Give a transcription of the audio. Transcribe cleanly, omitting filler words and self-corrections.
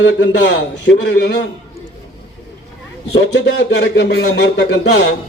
ಶಿಬಿರಗಳನ್ನ, ಸ್ವಚ್ಛತಾ ಕಾರ್ಯಕ್ರಮಗಳನ್ನ ಮಾಡ್ತಕ್ಕಂಥ.